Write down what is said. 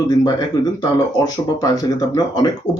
দিন বা 21 দিন, তাহলে অর্শ বা পাইলসের ক্ষেত্রে আপনি অনেক।